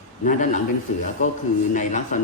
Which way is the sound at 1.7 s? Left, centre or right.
Left.